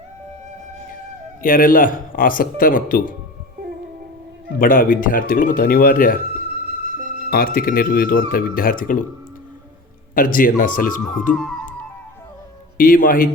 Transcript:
ಯಾರೆಲ್ಲ ಆಸಕ್ತ ಮತ್ತು ಬಡ ವಿದ್ಯಾರ್ಥಿಗಳು ಮತ್ತು ಅನಿವಾರ್ಯ ಆರ್ಥಿಕ ನೆರವು ಇರುವಂಥ ವಿದ್ಯಾರ್ಥಿಗಳು ಅರ್ಜಿಯನ್ನು ಸಲ್ಲಿಸಬಹುದು. ಈ ಮಾಹಿತಿ.